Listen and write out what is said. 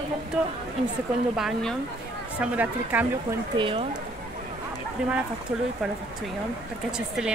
Fatto un secondo bagno, ci siamo dati il cambio con Teo. Prima l'ha fatto lui, poi l'ho fatto io, perché c'è.